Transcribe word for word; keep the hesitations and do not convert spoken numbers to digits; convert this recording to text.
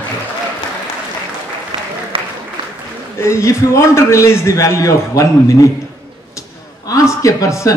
If you want to realize the value of one minute, ask a person.